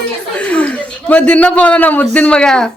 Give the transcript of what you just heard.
ಮತ್ ದಿನ ಫೋನ್ ನಮ್ಮ ಮುದ್ದಿನ ಮಗ.